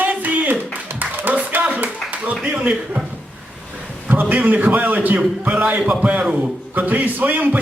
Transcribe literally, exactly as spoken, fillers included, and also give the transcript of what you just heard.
Розкажуть про дивних, про дивних велетів пера і паперу, котрі своїм.